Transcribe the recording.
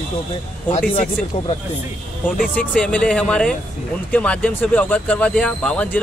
सीटों पे आदिवासी प्रकोप रखते हैं। 46 MLA हमारे, उनके माध्यम से भी अवगत करवा दिया। 52 जिलों।